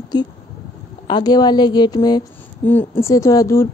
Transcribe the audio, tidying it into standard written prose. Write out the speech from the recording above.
आगे वाले गेट में से थोड़ा दूर।